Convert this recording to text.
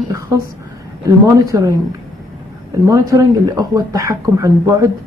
يخص ال monitoring. ال monitoring اللي هو التحكم عن بعد.